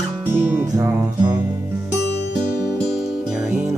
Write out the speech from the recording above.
Things on.